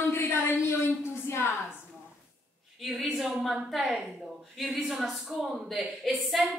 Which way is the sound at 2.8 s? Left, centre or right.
Centre.